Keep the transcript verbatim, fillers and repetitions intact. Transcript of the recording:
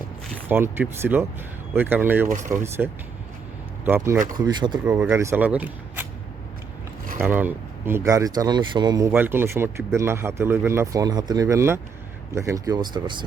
Phone টিপ ছিল, ওই কারণে এই অবস্থা হয়েছে। তো আপনারা খুবই সতর্কভাবে গাড়ি চালাবেন, কারণ গাড়ি চালানোর সময় মোবাইল কোনো সময় টিপবেন না, হাতে লইবেন না, ফোন হাতে নেবেন না। দেখেন কি অবস্থা করছে।